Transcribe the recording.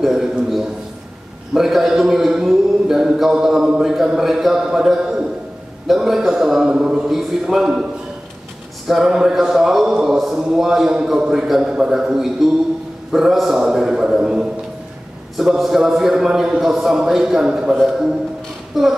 Dari dunia. Mereka itu milikmu dan Engkau telah memberikan mereka kepadaku, dan mereka telah menuruti firman-Mu. Sekarang mereka tahu bahwa semua yang Engkau berikan kepadaku itu berasal daripadamu. Sebab segala firman yang Engkau sampaikan kepadaku telah